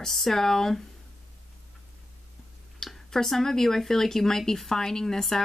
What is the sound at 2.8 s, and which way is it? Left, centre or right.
Speech, centre.